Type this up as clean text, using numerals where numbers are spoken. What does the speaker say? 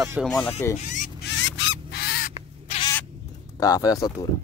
Filmando aqui. Tá, faz essa altura.